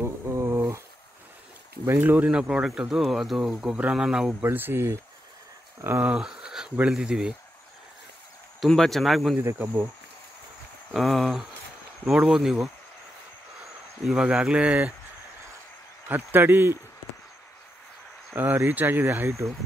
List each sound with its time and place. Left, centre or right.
0.0 s a sound: right
1.9 s speech: right
2.3 s speech: centre
4.3 s speech: right
5.9 s speech: right
6.1 s speech: centre
8.5 s speech: centre
9.4 s speech: right
10.9 s speech: centre
14.1 s speech: centre
16.1 s speech: right
18.3 s speech: right